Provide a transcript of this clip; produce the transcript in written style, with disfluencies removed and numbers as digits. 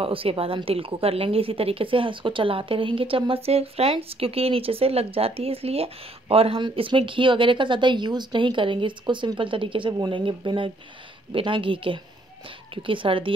और उसके बाद हम तिल को कर लेंगे इसी तरीके से, इसको चलाते रहेंगे चम्मच से फ्रेंड्स, क्योंकि ये नीचे से लग जाती है इसलिए। और हम इसमें घी वगैरह का ज़्यादा यूज़ नहीं करेंगे, इसको सिंपल तरीके से भूनेंगे बिना घी के, क्योंकि सर्दी।